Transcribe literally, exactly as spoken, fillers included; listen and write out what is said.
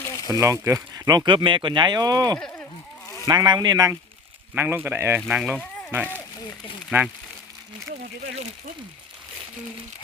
เพิ่นลองเกือบลองเกือบแม่ก่อนยายโอ้ นั่งนั่งนี่นั่ง นั่งลงก็ได้เออนั่งลงหน่อย นั่ง ช่วงที่ว่าลงทุน